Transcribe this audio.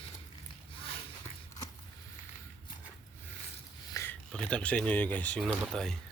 Pakita ko sa inyo yun guys, yung namatay.